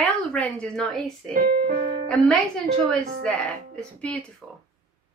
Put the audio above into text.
Male range is not easy. Amazing choice there. It's beautiful.